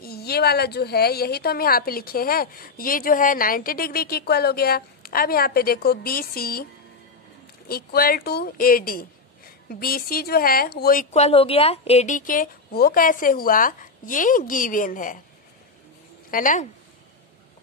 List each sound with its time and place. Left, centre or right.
0.0 s a woman's voice: left
16.3 s a woman's voice: left